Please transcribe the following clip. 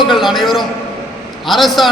அனைவரும் அரசு.